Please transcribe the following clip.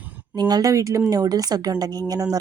നിങ്ങളുടെ വീട്ടിലും നൂഡിൽസൊക്കെ ഉണ്ടെങ്കിൽ ഇങ്ങനെ ഒന്ന്.